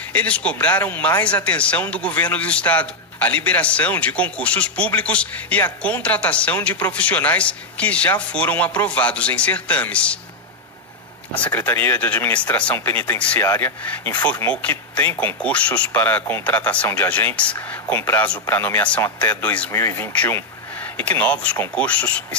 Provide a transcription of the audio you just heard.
Eles cobraram mais atenção do governo do estado, a liberação de concursos públicos e a contratação de profissionais que já foram aprovados em certames. A Secretaria de Administração Penitenciária informou que tem concursos para a contratação de agentes com prazo para nomeação até 2021 e que novos concursos